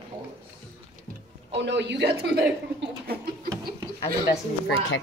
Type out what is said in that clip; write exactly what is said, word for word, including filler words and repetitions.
Oh no, you got the I'm the best known for.